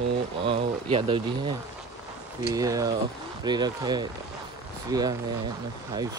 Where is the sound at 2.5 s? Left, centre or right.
Centre.